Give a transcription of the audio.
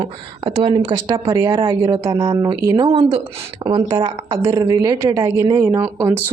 ಅಥವಾ ನಿಮ್ಮ ಕಷ್ಟ ಪರಿಹಾರ ಆಗಿರೋ ಥರನೋ ಏನೋ ಒಂದು ಒಂಥರ ಅದರ ರಿಲೇಟೆಡ್ ಆಗಿಯೇ ಏನೋ ಒಂದು.